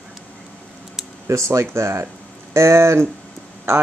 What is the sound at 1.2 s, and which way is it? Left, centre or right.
Speech, right.